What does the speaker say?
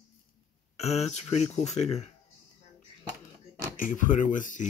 It's a pretty cool figure. You can put her with the